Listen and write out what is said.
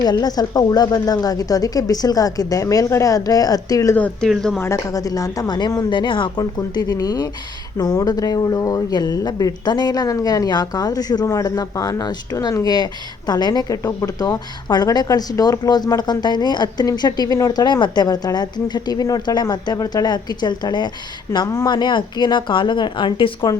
ಎಲ್ಲ ಸ್ವಲ್ಪ ಹುಳ ಬಂದಂಗೆ ಆಗಿತ್ತು, ಅದಕ್ಕೆ ಬಿಸಿಲ್ಗೆ ಹಾಕಿದ್ದೆ. ಮೇಲ್ಗಡೆ ಆದರೆ ಹತ್ತಿ ಇಳಿದು ಹತ್ತಿ ಇಳಿದು ಮಾಡೋಕ್ಕಾಗೋದಿಲ್ಲ ಅಂತ ಮನೆ ಮುಂದೆನೇ ಹಾಕೊಂಡು ಕುಂತಿದ್ದೀನಿ. ನೋಡಿದ್ರೆ ಇವಳು ಎಲ್ಲ ಬಿಡ್ತಾನೇ ಇಲ್ಲ ನನಗೆ. ನಾನು ಯಾಕಾದರೂ ಶುರು ಮಾಡಿದ್ನಪ್ಪ ಅನ್ನೋ ಅಷ್ಟು ನನಗೆ ತಲೆನೇ ಕೆಟ್ಟೋಗ್ಬಿಡ್ತು. ಒಳಗಡೆ ಕಳಿಸಿ ಡೋರ್ ಕ್ಲೋಸ್ ಮಾಡ್ಕೊತಾ ಇದ್ದೀನಿ. 10 ನಿಮಿಷ TV ನೋಡ್ತಾಳೆ, ಮತ್ತೆ ಬರ್ತಾಳೆ. 10 ನಿಮಿಷ TV ನೋಡ್ತಾಳೆ, ಮತ್ತೆ ಬರ್ತಾಳೆ. ಅಕ್ಕಿ ಚೆಲ್ತಾಳೆ. ನಮ್ಮ ಮನೆ ಅಕ್ಕಿನ ಕಾಲಿಗೆ ಅಂಟಿಸ್ಕೊಂಡು.